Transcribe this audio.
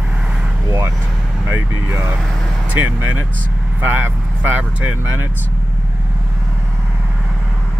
What, maybe 10 minutes, five or 10 minutes.